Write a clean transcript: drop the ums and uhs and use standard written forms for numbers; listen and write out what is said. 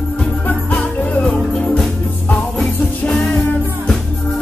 But I know there's always a chance.